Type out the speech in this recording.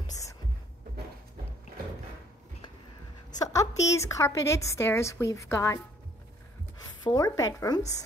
So up these carpeted stairs, we've got 4 bedrooms.